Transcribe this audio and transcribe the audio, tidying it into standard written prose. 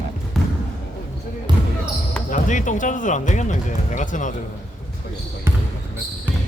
나중에 똥 짜도들 안 되겠노 이제 내 같은 아들은.